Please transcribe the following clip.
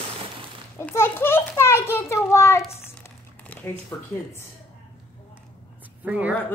It's a case that I get to watch. It's a case for kids. For your